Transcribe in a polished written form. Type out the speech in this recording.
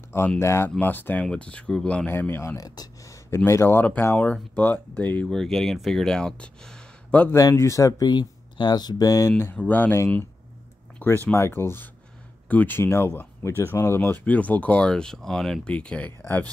On that Mustang with the screw-blown Hemi on it. It made a lot of power, but they were getting it figured out. But then Giuseppe has been running Chris Michaels' Gucci Nova, which is one of the most beautiful cars on NPK. I've